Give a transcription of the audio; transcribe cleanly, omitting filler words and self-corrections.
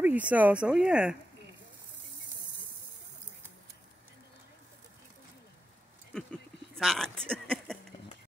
Barbecue sauce, oh yeah. It's hot.